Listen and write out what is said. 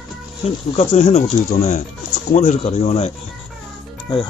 うかつに変なこと言うとね、突っ込まれるから言わない。はい。